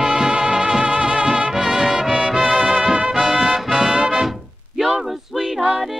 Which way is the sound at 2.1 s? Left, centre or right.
Right.